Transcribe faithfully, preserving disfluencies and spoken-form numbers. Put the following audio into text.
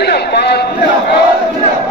জিন্দাবাদ।